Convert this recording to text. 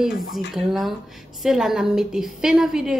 Mizik lan. Se la n ap mete fen nan videyo.